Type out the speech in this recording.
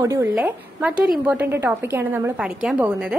മൊഡ്യൂളിലെ മറ്റൊരു ഇമ്പോർട്ടന്റ് ടോപ്പിക്കാണ് നമ്മൾ പഠിക്കാൻ പോകുന്നത്.